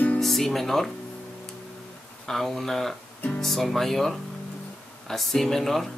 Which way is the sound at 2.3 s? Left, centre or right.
Centre.